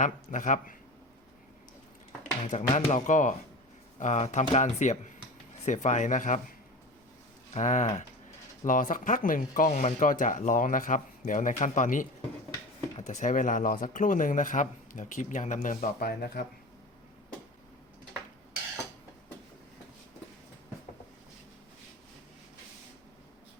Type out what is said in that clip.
ำนะครับ จากนั้นเราก็ ทำการเสียบไฟนะครับ รอสักพักหนึ่งกล้องมันก็จะร้องนะครับ เดี๋ยวในขั้นตอนนี้ อาจจะใช้เวลารอสักครู่หนึ่งนะครับ เดี๋ยวคลิปยังดำเนินต่อไปนะครับ